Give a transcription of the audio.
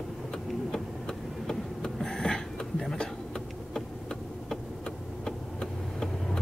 Damn it.